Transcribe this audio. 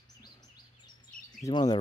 He's one of the